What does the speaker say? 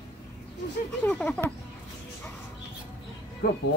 Good boy.